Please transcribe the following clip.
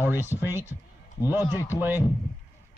Or his feet. Logically,